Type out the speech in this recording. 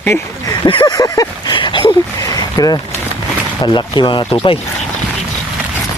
Kira, ang laki mga tupay.